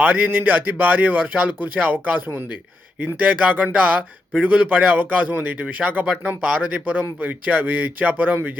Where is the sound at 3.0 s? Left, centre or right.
Centre.